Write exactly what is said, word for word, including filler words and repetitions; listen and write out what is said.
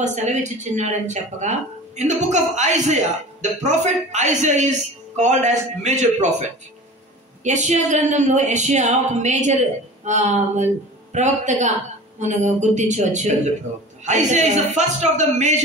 సెలవిచ్చుచున్నాడని చెప్పగా, In the book of Isaiah, the prophet Isaiah is called as major prophet. యెషయా గ్రంథంలో యెషయా ఒక మేజర్ ఆ, ప్రవక్తగా మనం గుర్తించవచ్చు. Isaiah is the first of the major.